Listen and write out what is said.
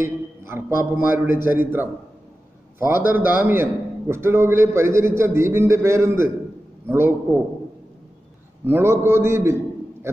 മാർപ്പാപ്പമാരുടെ ചരിത്രം. Father Damien കുഷ്ഠരോഗികളെ പരിചരിച്ച ദ്വീപിന്റെ പേരെന്ത്? മൊളോക്കോ. മൊളോക്കോ ദ്വീപിൽ.